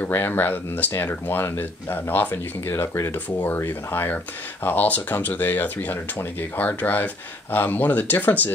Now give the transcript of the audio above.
RAM rather than the standard one, and often you can get it upgraded to 4 or even higher. Also comes with a 320 gig hard drive. One of the differences